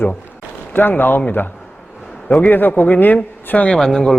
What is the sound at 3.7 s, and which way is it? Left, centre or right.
Speech, centre.